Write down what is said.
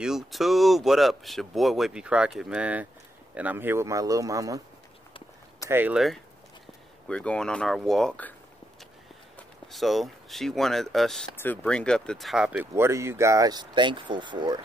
YouTube, what up? It's your boy Wavy Crockett, man. And I'm here with my little mama, Taylor. We're going on our walk. So she wanted us to bring up the topic, what are you guys thankful for?